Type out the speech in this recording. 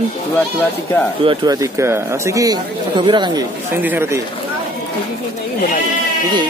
223. 223. Mas iki rego piro, Kang iki? Sing di ngerti. Iki. Iki.